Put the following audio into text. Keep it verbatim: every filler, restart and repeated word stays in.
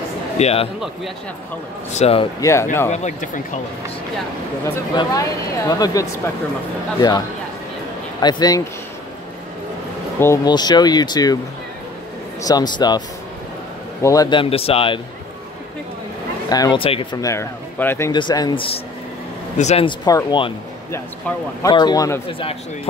Yeah. And look, we actually have colors. So yeah, no. We have, we have like different colors. Yeah. It's a We have, we have, variety of, we have a good spectrum of things. Yeah. Of yeah, yeah, yeah. I think we'll we'll show YouTube some stuff. We'll let them decide, and we'll take it from there. But I think this ends this ends part one. Yes, part one. Part, two Part one of- is actually.